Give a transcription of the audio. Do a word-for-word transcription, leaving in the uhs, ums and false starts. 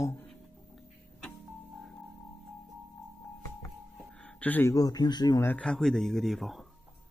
这是一个平时用来开会的一个地方。